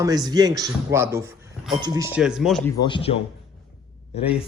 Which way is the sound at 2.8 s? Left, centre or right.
Centre.